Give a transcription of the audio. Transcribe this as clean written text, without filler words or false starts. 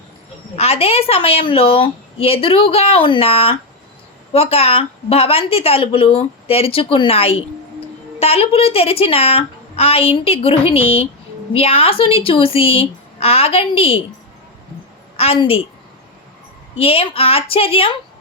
అదే సమయంలో ఎదురుగా ఉన్న ఒక భవంతి తలుపులు తెరుచుకున్నాయి. తలుపులు తెరిచిన ఆ ఇంటి గృహిణి వ్యాసుని చూసి ఆగండి అంది. ఏం ఆశ్చర్యం!